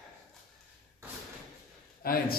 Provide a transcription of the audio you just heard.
1.